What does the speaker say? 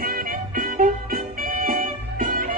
(no speech)